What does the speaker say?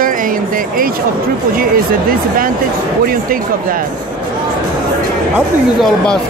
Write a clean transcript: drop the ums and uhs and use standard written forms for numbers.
And the age of Triple G is a disadvantage. What do you think of that? I think it's all about